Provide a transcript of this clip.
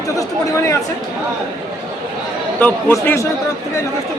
যথেষ্ট পরিমাণে আছে। তো প্রতি প্রশাসনের তরফ থেকে যথেষ্ট।